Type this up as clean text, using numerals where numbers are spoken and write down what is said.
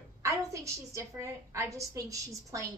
I don't think she's different. I just think she's playing.